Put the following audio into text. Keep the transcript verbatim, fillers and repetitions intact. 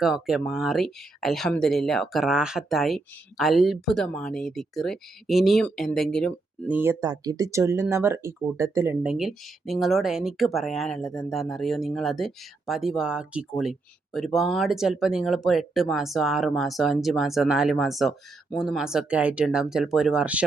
ഒക്കെ മാറി അൽഹംദുലില്ലാ, ഒക്കെ റാഹത്തായി. അത്ഭുതമാണ് ഈ ദിക്റ്. ഇനിയും എന്തെങ്കിലും നിയ്യത്താക്കിയിട്ട് ചൊല്ലുന്നവർ ഈ കൂട്ടത്തിലുണ്ടെങ്കിൽ നിങ്ങളോട് എനിക്ക് പറയാനുള്ളത് എന്താണെന്നറിയോ? നിങ്ങളത് പതിവാക്കിക്കോളി. ഒരുപാട് ചിലപ്പോൾ നിങ്ങളിപ്പോൾ എട്ട് മാസമോ ആറ് മാസമോ അഞ്ച് മാസമോ നാല് മാസമോ മൂന്ന് മാസമൊക്കെ ആയിട്ടുണ്ടാകും, ചിലപ്പോൾ ഒരു വർഷം.